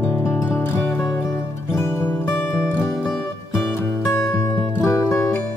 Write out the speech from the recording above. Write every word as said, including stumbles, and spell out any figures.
(no speech)